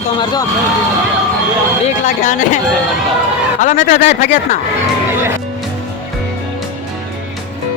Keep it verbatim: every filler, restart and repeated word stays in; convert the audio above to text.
તો મારે જો બીક લાગે આને. હાલો મિત્રો, જાય ફગેતના.